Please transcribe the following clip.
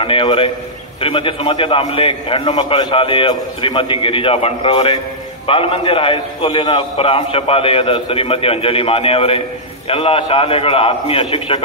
ಅಣ್ಣೆಯವರೇ, ಶ್ರೀಮತಿ ಸುಮತಿ ದಾಮ್ಲೆ ಹೆಣ್ಣು ಮಕ್ಕಳ ಶಾಲೆಯ ಶ್ರೀಮತಿ ಗಿರಿಜಾ ಬಂಟ್ರವರೇ, ಬಾಲಮಂದಿರ ಹೈಸ್ಕೂಲಿನ ಪ್ರಾಂಶುಪಾಲೆಯಾದ ಶ್ರೀಮತಿ ಅಂಜಲಿ ಮಾನೆಯವರೇ, ಎಲ್ಲ ಶಾಲೆಗಳ ಆತ್ಮೀಯ ಶಿಕ್ಷಕ.